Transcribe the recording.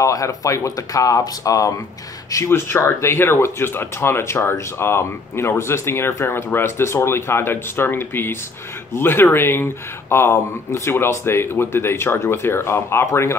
Had a fight with the cops. She was charged. They hit her with just a ton of charges. You know, resisting, interfering with arrest, disorderly conduct, disturbing the peace, littering. Let's see what else what did they charge her with here? Operating an